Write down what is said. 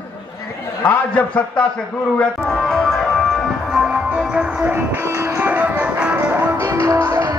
आज जब सत्ता से दूर हुए।